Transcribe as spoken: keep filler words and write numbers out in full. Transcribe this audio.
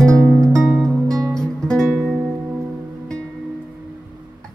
(no speech)